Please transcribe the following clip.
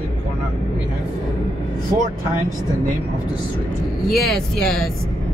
Corner, we have four times the name of the street. Yes.